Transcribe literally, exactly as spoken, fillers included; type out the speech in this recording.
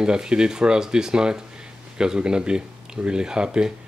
That he did for us this night, because we're gonna be really happy.